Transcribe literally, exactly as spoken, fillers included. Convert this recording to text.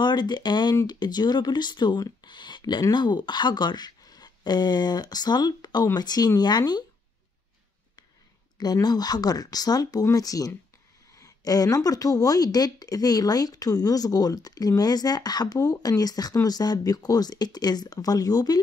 Hard and durable stone، لأنه حجر آه، صلب أو متين، يعني لأنه حجر صلب ومتين. Number two، why did they like to use gold؟ لماذا أحبوا أن يستخدموا الذهب؟ Because it is valuable.